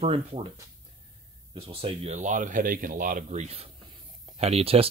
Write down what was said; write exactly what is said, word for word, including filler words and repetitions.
Important. This will save you a lot of headache and a lot of grief. How do you test?